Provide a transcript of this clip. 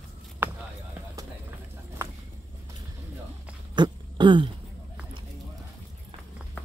Rồi, cái này.